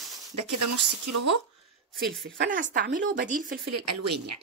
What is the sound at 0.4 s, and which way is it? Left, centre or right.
Speech, right.